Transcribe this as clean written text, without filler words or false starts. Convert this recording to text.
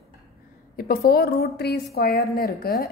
இப்போ 4 √3 ஸ்கொயர்னு இருக்குது.